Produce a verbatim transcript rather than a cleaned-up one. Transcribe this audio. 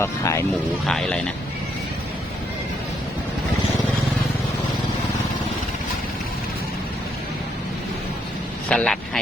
ขายหมูขายอะไรนะ สลัดไฮ